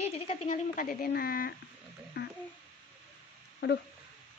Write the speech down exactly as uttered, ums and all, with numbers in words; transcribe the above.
Jadi katingali muka Dedena. Ah. Aduh.